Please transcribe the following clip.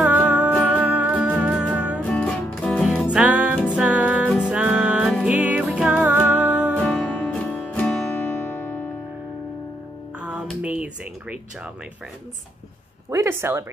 Sun, sun, sun, here we come. Amazing. Great job, my friends. Way to celebrate.